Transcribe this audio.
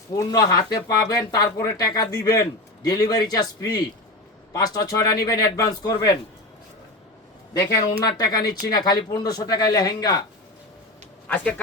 পণ্য হাতে পাবেন, তারপরে টাকা দিবেন। Delivery charge free. পাঁচটা ছয়টা নিবেন, অ্যাডভান্স করবেন। দেখেন, ওনার টাকা নিচ্ছি না, খালি 1500 টাকায় লেহেঙ্গা আজকে।